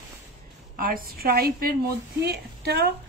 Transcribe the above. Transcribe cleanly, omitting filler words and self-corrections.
আর স্ট্রাইপের মধ্যে একটা।